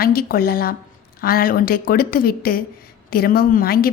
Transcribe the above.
வாங்கிக் கொள்ளலாம். ஆனால் ஒன்றை கொடுத்துவிட்டு திரும்பவும் வாங்கி.